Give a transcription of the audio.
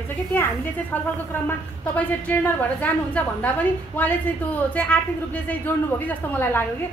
कि त्यहाँ हामीले चाहिँ छलफलको क्रममा तपाईँ चाहिँ ट्रेनर भएर जानुहुन्छ भन्दा पनि उहाँले चाहिँ त्यो चाहिँ आर्थिक रूपले चाहिँ जोड्नुभयो कि जस्तो मलाई लाग्यो कि।